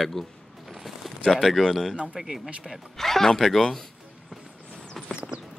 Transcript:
Já pegou, né? Não peguei, mas pego. Não pegou?